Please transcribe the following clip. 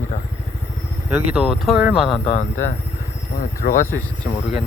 여기도 토요일만 한다는데 오늘 들어갈 수 있을지 모르겠네요.